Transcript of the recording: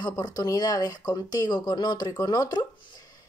Oportunidades contigo, con otro y con otro.